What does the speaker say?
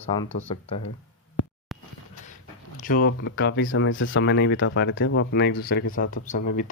शांत हो सकता है। जो अब काफ़ी समय से समय नहीं बिता पा रहे थे, वो अपना एक दूसरे के साथ अब समय बिता।